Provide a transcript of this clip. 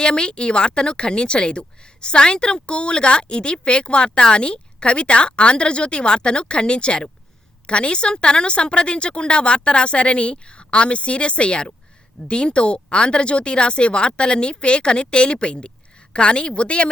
ఉదయమే ఈ వార్తను ఖండించలేదు. సాయంత్రం కూల్గా ఇది ఫేక్ వార్త అని కవిత ఆంధ్రజ్యోతి వార్తను ఖండించారు. కనీసం తనను సంప్రదించకుండా వార్త రాశారని ఆమె సీరియస్ అయ్యారు. దీంతో ఆంధ్రజ్యోతి రాసే వార్తలన్నీ ఫేక్ అని తేలిపోయింది. కానీ ఉదయమే.